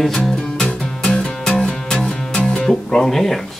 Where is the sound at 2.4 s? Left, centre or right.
Centre.